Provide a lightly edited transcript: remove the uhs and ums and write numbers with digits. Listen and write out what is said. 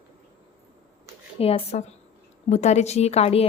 हे असं भुतारीची ही काडी आहे.